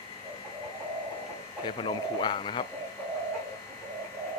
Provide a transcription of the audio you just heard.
เทพนมคูอ่างนะครับ